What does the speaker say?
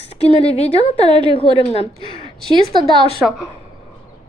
Скинули видео, Наталья Григорьевна. Чисто Даша.